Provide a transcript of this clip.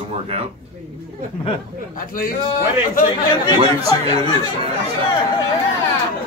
Work out. At least. Wedding singer. Wedding singer it is. Yeah.